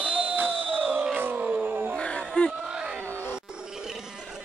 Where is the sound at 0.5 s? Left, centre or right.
Right.